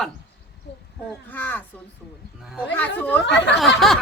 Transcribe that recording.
6500 นะฮะ 650